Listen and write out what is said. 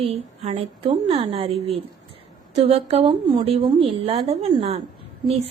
அனைத்தும் நான் அறிவேன். துவக்கமும் முடிவும் இல்லாதவன் நான். நீ.